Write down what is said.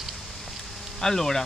Allora,